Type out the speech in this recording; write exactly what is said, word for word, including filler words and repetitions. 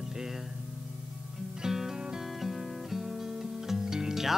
Appear. And